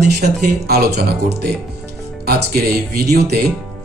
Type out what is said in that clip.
সাথে আলোচনা করতে। আজকের এই ভিডিওতে।